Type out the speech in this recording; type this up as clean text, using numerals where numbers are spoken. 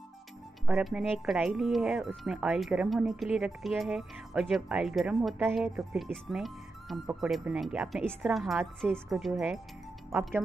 और अब मैंने एक कढ़ाई ली है, उसमें ऑयल गर्म होने के लिए रख दिया है और जब ऑयल गर्म होता है तो फिर इसमें हम पकौड़े बनाएंगे। आपने इस तरह हाथ से इसको जो है आप।